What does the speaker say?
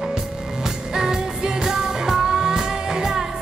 And if you don't mind, I